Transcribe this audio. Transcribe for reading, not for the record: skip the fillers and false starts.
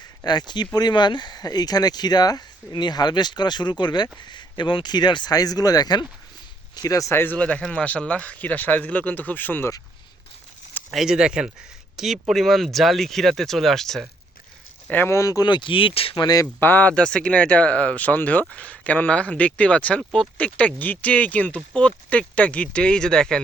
কি পরিমাণ এইখানে ক্ষীরা নিয়ে হারভেস্ট করা শুরু করবে। এবং ক্ষীরার সাইজগুলো দেখেন, ক্ষীরার সাইজগুলো দেখেন, মাশাআল্লাহ, ক্ষীরার সাইজগুলো কিন্তু খুব সুন্দর। এই যে দেখেন কি পরিমাণ জালি ক্ষীরাতে চলে আসছে। এমন কোনো গিট মানে বাদ আছে কিনা এটা সন্দেহ, কেননা দেখতে পাচ্ছেন প্রত্যেকটা গিটেই কিন্তু, প্রত্যেকটা গিটেই যে দেখেন।